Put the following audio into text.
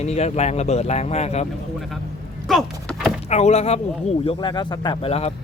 นี่ก็แรงระเบิดแรงมากครับ ทั้งคู่นะครับ เอาแล้วครับโอ้โหยกแรกก็สแต็ปไปแล้วครับ